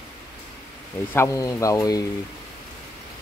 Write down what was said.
Thì xong rồi.